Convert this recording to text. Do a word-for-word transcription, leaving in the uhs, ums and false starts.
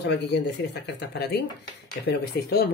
A ver qué quieren decir estas cartas para ti. Espero que estéis todos muy